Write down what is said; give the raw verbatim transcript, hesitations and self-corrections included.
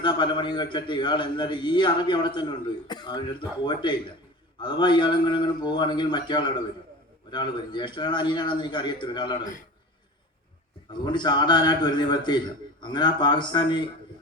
പല പണിയും കഴിച്ചിട്ട് ഇയാൾ എന്നാലും ഈ അറബി അവിടെ തന്നെ ഉണ്ട്, അവരുടെ അടുത്ത് പോയിട്ടേ ഇല്ല. അഥവാ ഇയാൾ ഇങ്ങനെ ഇങ്ങനെ പോവുകയാണെങ്കിൽ മറ്റേ ആളവിടെ വരും, ഒരാൾ വരും. ജ്യേഷ്ഠനാണോ അനിയനാണെന്ന് എനിക്ക് അറിയത്തില്ല, ഒരാളവിടെ വരും. അതുകൊണ്ട് ചാടാനായിട്ട് ഒരു നിവൃത്തിയില്ല. അങ്ങനെ ആ പാകിസ്ഥാനി.